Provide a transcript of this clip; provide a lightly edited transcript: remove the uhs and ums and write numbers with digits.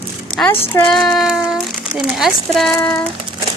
Astra! Sini Astra.